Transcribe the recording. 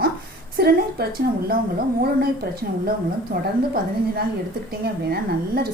சிறுநீர் பிரச்சனை உள்ளவங்களும் மூலநோய் பிரச்சனை உள்ளவங்களும் தொடர்ந்து 15 நாள் எடுத்துக்கிட்டீங்க அப்படின்னா நல்ல